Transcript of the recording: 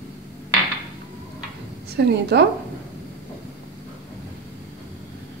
سنيده.